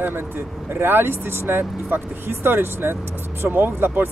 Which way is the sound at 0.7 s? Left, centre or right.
Right.